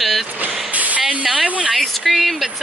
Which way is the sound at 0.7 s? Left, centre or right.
Right.